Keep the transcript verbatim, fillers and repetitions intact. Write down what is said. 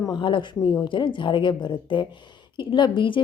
ಮಹಾಲಕ್ಷ್ಮಿ ಯೋಜನೆ ಜಾರಿಗೆ ಬರುತ್ತೆ. ಇಲ್ಲ ಬಿ ಜೆ.